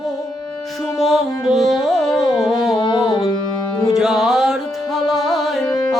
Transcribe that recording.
সুমঙ্গল পূজার থালায়।